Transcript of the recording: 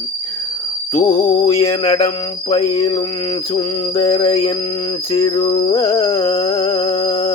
தூய நடம் பயிலும் சுந்தர என் சிறுவா.